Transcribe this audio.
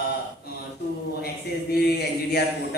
To access the NGDR portal.